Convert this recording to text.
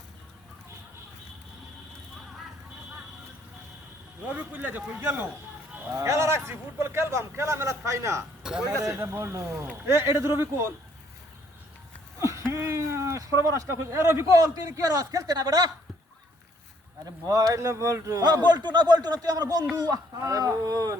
রবি কইলা যে কই গেল? খেলা রাখছি, ফুটবল খেলবাম, খেলা মেলা খাই না। কই গেছে? এটা বললো। এ এটা তো রবি কোল। সর্বনাশটা কই? এ রবি কোল, তুই কি রস খেলতে না বেটা? আরে বয় না বলটু। বলটু না, বলটু না, তুই আমার বন্ধু। আরে বোন।